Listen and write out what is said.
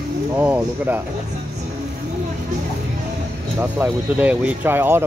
Oh, look at that. That's like we today we try all the.